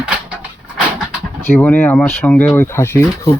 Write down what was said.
জীবনে আমার সঙ্গে ওই খাসি খুব।